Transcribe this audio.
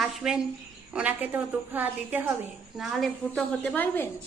আসবেন, ওনাকে তো দুখা দিতে হবে, না হলে ভূত হতে পারবেন।